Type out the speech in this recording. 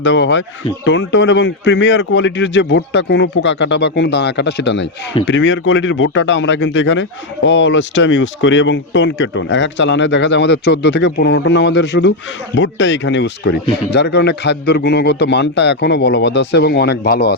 দেওয়া হয়। Tone tone এবং প্রিমিয়ার কোয়ালিটির যে ভুট্টা, কোনো পোকা কাটা বা কোনো দানা কাটা সেটা নাই। প্রিমিয়ার কোয়ালিটির ভুট্টাটা আমরা কিন্তু এখানে all time use করি এবং টোনকে টোন এক এক চালানে দেখা যায় আমাদের 14 থেকে 15 টন আমাদের শুধু ভুট্টা এখানে ইউজ করি, যার কারণে খাদ্যের গুণগত মানটা এখনও বলবৎ আছে এবং অনেক ভালো আছে।